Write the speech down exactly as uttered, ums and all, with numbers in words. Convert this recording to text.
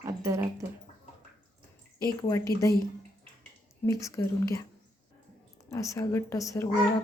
अद्दर अद्दर. एक वाटी दही मिक्स करून घ्या. असा घट्टसर गोळा.